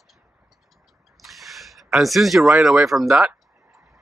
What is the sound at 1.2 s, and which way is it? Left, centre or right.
Speech, centre.